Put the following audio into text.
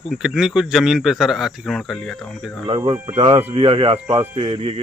कितनी कुछ जमीन पे सर अतिक्रमण कर लिया था उनके द्वारा? लगभग 50 बीघा के आसपास के एरिया।